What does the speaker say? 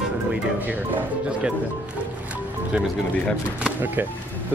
Than we do here. Just get the. Jamie's gonna be happy. Okay.